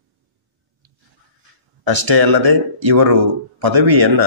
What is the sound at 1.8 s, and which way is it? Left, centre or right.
Speech, right.